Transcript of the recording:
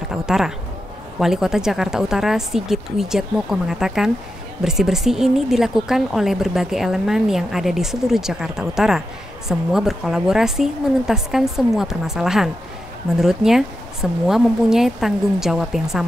Jakarta Utara. Wali Kota Jakarta Utara Sigit Wijatmoko mengatakan, bersih-bersih ini dilakukan oleh berbagai elemen yang ada di seluruh Jakarta Utara. Semua berkolaborasi menuntaskan semua permasalahan. Menurutnya, semua mempunyai tanggung jawab yang sama.